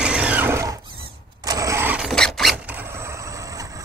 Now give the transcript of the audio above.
(no speech)